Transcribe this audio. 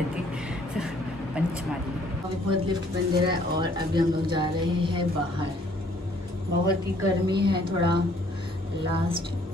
पंच मारी। अभी बहुत लिफ्ट बंद दे रहा है और अभी हम लोग जा रहे हैं बाहर। बहुत ही गर्मी है थोड़ा लास्ट।